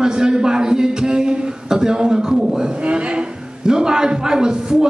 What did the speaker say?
Everybody here came of their own accord. Nobody probably was forced.